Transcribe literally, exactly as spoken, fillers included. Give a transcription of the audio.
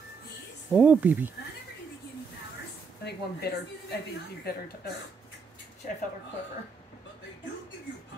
Oh, baby. I think one bit her. I think she bit her. T- uh, she, I felt her quiver.